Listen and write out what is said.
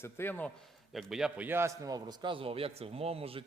Десятину, якби я пояснював, розказував, як це в моєму житті.